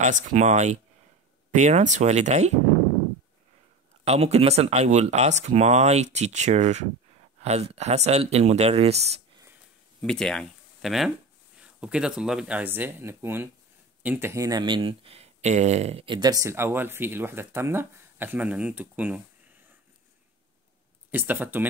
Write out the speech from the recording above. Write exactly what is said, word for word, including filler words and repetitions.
Ask my parents، والدي، أو ممكن مثلا I will ask my teacher، هسأل المدرس بتاعي. تمام. وبكده طلاب الأعزاء نكون انتهينا من آه، الدرس الأول في الوحدة الثامنة. أتمنى أن أنتم تكونوا استفدتوا.